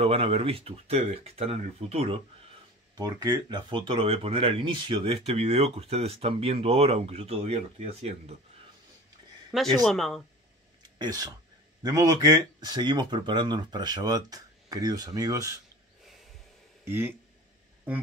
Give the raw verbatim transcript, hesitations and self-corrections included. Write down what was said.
Lo van a haber visto ustedes que están en el futuro, porque la foto la voy a poner al inicio de este video que ustedes están viendo ahora, aunque yo todavía lo estoy haciendo. מה שהוא אמר. Eso. De modo que seguimos preparándonos para Shabbat, queridos amigos, y un